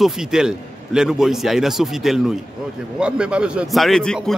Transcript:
Sofitel, lè nou bò isi a, e nan Sofitel nou ye. Ok, bon, w ap menm pa bezwen. Sa vle di.